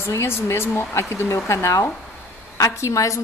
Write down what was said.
Unhas, o mesmo aqui do meu canal. Aqui mais um.